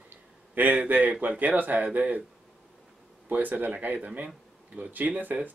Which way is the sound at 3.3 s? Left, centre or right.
Right.